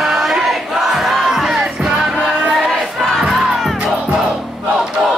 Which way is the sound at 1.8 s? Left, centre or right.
Centre.